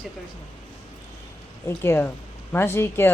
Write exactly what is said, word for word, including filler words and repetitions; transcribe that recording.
શ્રી કૃષ્ણ. એ કે માસી કે.